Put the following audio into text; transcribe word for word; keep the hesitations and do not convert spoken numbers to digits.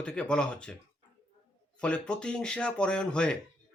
থেকে বলা হচ্ছে। ফলে প্রতিহিংসা পরায়ণ হয়ে।